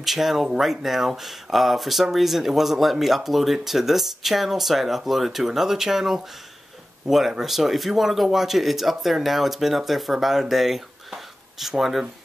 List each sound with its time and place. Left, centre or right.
0.0 s speech: centre